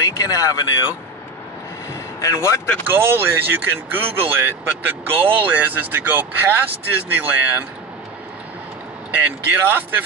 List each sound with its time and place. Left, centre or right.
0.0 s speech: left
2.2 s speech: left
2.9 s speech: right
9.1 s speech: right